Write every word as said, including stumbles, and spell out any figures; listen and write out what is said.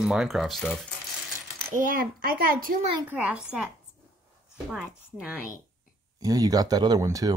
Minecraft stuff. Yeah, I got two Minecraft sets last night. Yeah, you got that other one too.